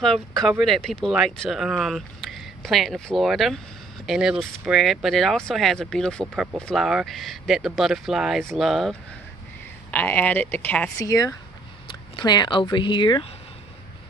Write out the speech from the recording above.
Cover that people like to plant in Florida, and it'll spread, but it also has a beautiful purple flower that the butterflies love. I added the cassia plant over here.